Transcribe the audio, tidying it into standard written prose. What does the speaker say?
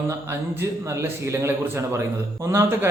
5 നല്ല ശീലങ്ങളെ കുറിച്ചാണ് പറയുന്നത്. ഒന്നാമത്തെ